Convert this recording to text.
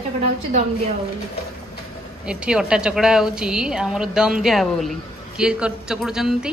ଚକଟା ହଉଛି, ଦମ ଦିଆ ହବ ବୋଲି। ଏଠି ଅଟା ଚକଡ଼ା ହେଉଛି ଆମର, ଦମ ଦିଆହବ ବୋଲି। କିଏ ଚକଡ଼ୁଛନ୍ତି?